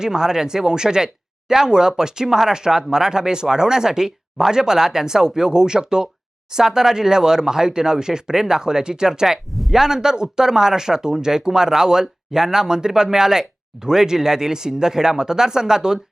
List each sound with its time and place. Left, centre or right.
0.0 s speech: centre
9.6 s speech: centre
9.8 s speech: centre